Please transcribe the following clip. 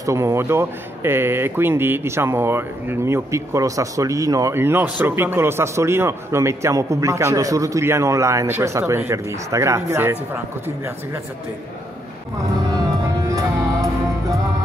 Modo, e quindi diciamo il mio piccolo sassolino, il nostro piccolo sassolino lo mettiamo pubblicando su Rutigliano Online questa tua intervista. Grazie. Ti ringrazio Franco, ti ringrazio, grazie a te.